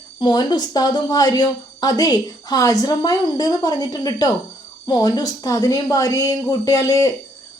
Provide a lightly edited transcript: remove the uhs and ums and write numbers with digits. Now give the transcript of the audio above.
മോന്റെ ഉസ്താദും ഭാര്യയും അതെ ഹാജറമ്മായി ഉണ്ട് എന്ന് പറഞ്ഞിട്ടുണ്ട് കേട്ടോ. മോന്റെ ഉസ്താദിനെയും ഭാര്യയെയും കൂട്ടിയാൽ.